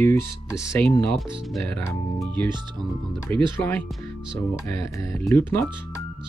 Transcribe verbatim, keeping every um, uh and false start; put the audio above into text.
Use the same knot that I'm used on, on the previous fly, so a, a loop knot.